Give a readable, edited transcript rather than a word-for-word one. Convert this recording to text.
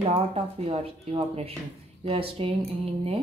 Lot of your evaporation. You are staying in a.